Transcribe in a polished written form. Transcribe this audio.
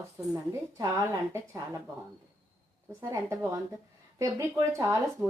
వస్తుందండి. చాలా అంటే చాలా బాగుంది. చూసారా ఎంత బాగుందో? ఫెబ్రిక్ కూడా చాలా స్మూత్.